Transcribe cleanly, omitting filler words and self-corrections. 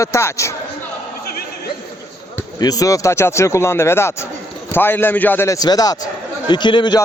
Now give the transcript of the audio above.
Taç. Yusuf taç atışını kullandı. Vedat. Tahir'le mücadelesi. Vedat. İkili mücadele.